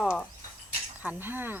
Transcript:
ขันห้า